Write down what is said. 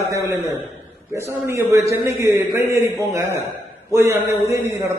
தேவையில்லைன்னு. பேசாம நீங்க போய் சென்னைக்கு ட்ரெயின் ஏறி போங்க, போய் அண்ணன் உதயநிதி.